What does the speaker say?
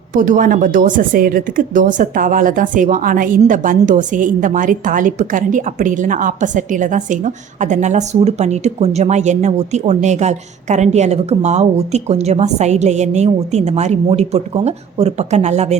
பொதுவாக நம்ம தோசை செய்கிறதுக்கு தோசை தவால தான் செய்வோம். ஆனால் இந்த பன் தோசையை இந்த மாதிரி தாளிப்பு கரண்டி, அப்படி இல்லைன்னா ஆப்ப சட்டியில் தான் செய்யணும். அதை நல்லா சூடு பண்ணிவிட்டு கொஞ்சமாக எண்ணெய் ஊற்றி 1.25 கரண்டி அளவுக்கு மாவு ஊற்றி கொஞ்சமாக சைடில் எண்ணெயும் ஊற்றி இந்த மாதிரி மூடி போட்டுக்கோங்க. ஒரு பக்கம் நல்லா.